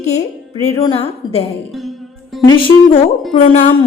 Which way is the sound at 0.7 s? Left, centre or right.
Centre.